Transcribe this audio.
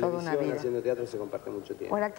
Toda una vida. Haciendo teatro se comparte mucho tiempo. Ahora,